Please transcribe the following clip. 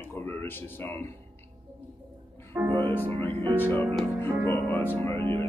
Cover sound.